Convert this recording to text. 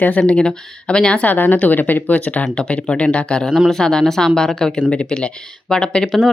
വ്യത്യാസം ഉണ്ടെങ്കിലോ. അപ്പോൾ ഞാൻ സാധാരണ തുവരപ്പരിപ്പ് വെച്ചിട്ടാണ് കേട്ടോ പരിപ്പുവട ഉണ്ടാക്കാറ്. നമ്മൾ സാധാരണ സാമ്പാറൊക്കെ വെക്കുന്ന പരിപ്പില്ലേ, വടപ്പരിപ്പെന്ന്.